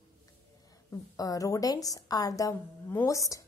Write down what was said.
Rodents are the most